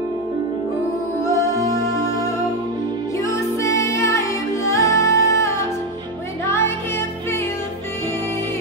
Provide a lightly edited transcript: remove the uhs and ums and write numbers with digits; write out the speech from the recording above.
Ooh, oh, you say I am loved when I can't feel a thing.